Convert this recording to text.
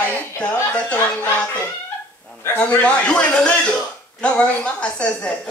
You dumb? That's the Remy Ma thing. Remy Ma. You ain't a nigga. No, Remy Ma says that.